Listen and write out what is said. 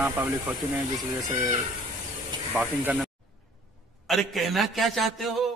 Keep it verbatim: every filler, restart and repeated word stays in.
Public होती नहीं, जिस वजह से वॉकिंग करने। अरे कहना क्या चाहते हो?